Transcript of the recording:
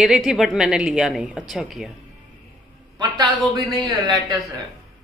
ले रही थी बट मैंने लिया नहीं, अच्छा किया। पत्ता गोभी नहीं है, लेटस है।